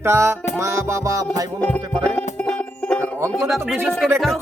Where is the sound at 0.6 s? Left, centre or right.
Right.